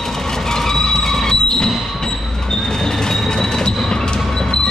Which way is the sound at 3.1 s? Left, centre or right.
Centre.